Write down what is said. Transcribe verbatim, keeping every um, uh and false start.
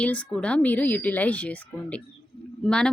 Reels కూడా మీరు utilise చేసుకోండి. మనం.